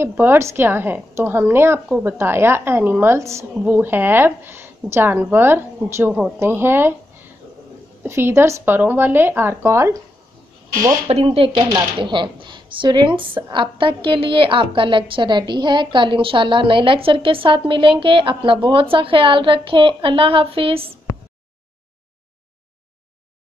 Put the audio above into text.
Birds क्या हैं? तो हमने आपको बताया animals who have, जानवर जो होते हैं फीदर्स परों वाले, are called, वो परिंदे कहलाते हैं। स्टूडेंट्स, अब तक के लिए आपका लेक्चर रेडी है। कल इंशाल्लाह नए लेक्चर के साथ मिलेंगे। अपना बहुत सा ख्याल रखें। अल्लाह हाफिज़।